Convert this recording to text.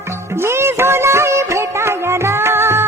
ये झोलाई भेटायला.